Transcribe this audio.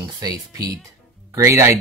Says Pete. Great idea.